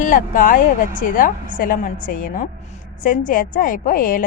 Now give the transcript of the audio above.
நல்லா காய வச்சு தான் சிலமண் செய்யணும். செஞ்சாச்சா இப்போ.